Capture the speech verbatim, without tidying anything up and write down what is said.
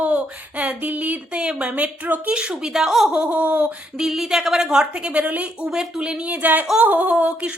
দিল্লিতে মেট্রো কি সুবিধা, ও হো হো, দিল্লিতে একেবারে ঘর থেকে বেরোলেই উবের তুলে নিয়ে যায়, ও হো হো, কি।